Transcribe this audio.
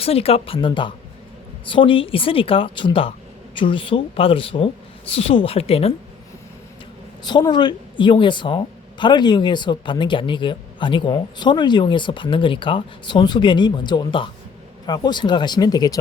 없으니까 받는다. 손이 있으니까 준다. 줄 수, 받을 수, 수수할 때는 손을 이용해서 발을 이용해서 받는 게 아니고 손을 이용해서 받는 거니까 손수변이 먼저 온다 라고 생각하시면 되겠죠.